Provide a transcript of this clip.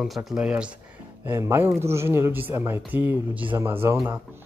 Contract Layers. Mają w drużynie ludzi z MIT, ludzi z Amazona.